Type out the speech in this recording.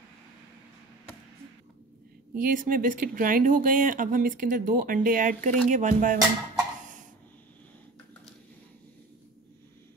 ये इसमें biscuit grind हो गए हैं। अब हम इसके अंदर 2 अंडे ऐड करेंगे one by one.